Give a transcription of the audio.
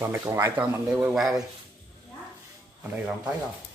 Rồi mày còn lại cho mình đi quay qua đi. Ở đây là không thấy đâu.